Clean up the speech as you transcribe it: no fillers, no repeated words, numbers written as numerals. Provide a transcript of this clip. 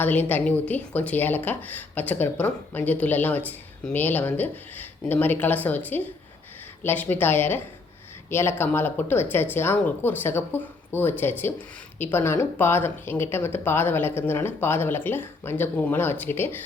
அதுலேயும் தண்ணி ஊற்றி கொஞ்சம் ஏலக்காய், பச்சை கற்பூரம், மஞ்சத்தூள் எல்லாம் வச்சு மேலே வந்து இந்த மாதிரி கலசம் வச்சு லக்ஷ்மி தாயாரை ஏலக்காய் மாலை போட்டு வச்சாச்சு. அவங்களுக்கு ஒரு சிகப்பு பூ வச்சாச்சு. இப்போ நான் பாதம், எங்கிட்ட வந்து பாத விளக்கு இருந்ததுனால பாத விளக்கில் மஞ்சள் குங்குமம்லாம் வச்சுக்கிட்டு.